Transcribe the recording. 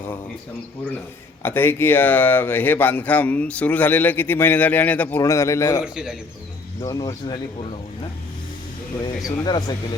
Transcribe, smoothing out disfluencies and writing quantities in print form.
ही संपूर्ण. आता हे की हे बांधकाम सुरू झालेलं किती महिने झाले आणि आता पूर्ण झालेलं? 2 वर्षे झाली पूर्ण. 2 वर्ष झाली पूर्ण होऊन ना? हे 2 वर्षाच्या सुंदर असं केलं.